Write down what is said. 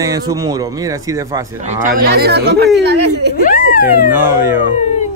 En su muro, mira, así de fácil. Ah, el novio. El novio.